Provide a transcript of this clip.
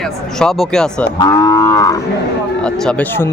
সব ওকে আছে। আচ্ছা, বেশ সুন্দর।